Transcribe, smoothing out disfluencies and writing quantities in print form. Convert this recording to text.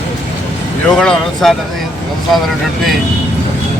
యువగళం రథసారథి.